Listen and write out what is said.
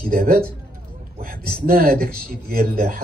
الانتدابات وحبسنا داك الشيء ديال.